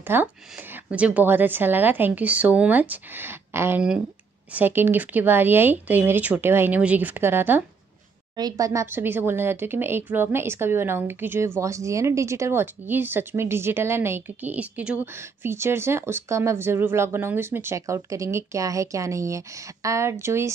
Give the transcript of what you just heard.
था, मुझे बहुत अच्छा लगा। Thank you so much. And second gift की बारी आई तो ये मेरे छोटे भाई ने मुझे गिफ्ट करा था। और एक बात मैं आप सभी से बोलना चाहती हूँ कि मैं एक व्लॉग ना इसका भी बनाऊंगी कि जो ये वॉच दी है ना, डिजिटल वॉच, ये सच में डिजिटल है नहीं, क्योंकि इसके जो फीचर्स हैं उसका मैं ज़रूर व्लॉग बनाऊंगी, उसमें चेकआउट करेंगे क्या है क्या नहीं है। और जो ये